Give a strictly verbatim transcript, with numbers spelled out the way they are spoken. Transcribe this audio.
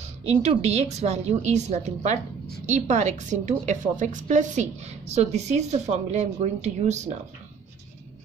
Into dx value is nothing but e power x into f of x plus c. So this is the formula I am going to use now.